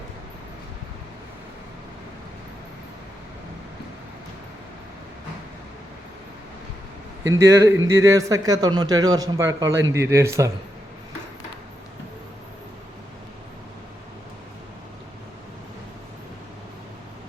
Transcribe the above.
ഇൻറ്റീരിയേഴ്സൊക്കെ 97 വർഷം പഴക്കമുള്ള ഇൻറ്റീരിയേഴ്സാണ്.